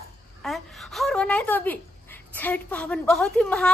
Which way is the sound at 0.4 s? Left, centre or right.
Centre.